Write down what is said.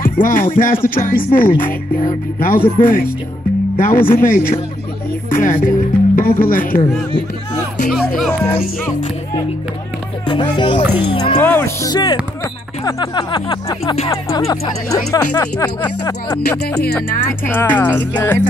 Wow, pass to Trappy Smooth. That was a break. That was a make. Back. Bone Collector. Oh shit! Ah, man.